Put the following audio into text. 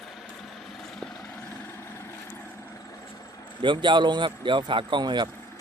เดี๋ยวผมจะเอาลงครับ เดี๋ยวฝากกล้องไว้ครับ